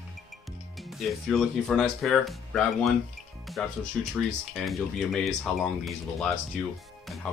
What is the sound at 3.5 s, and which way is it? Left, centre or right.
Music, centre.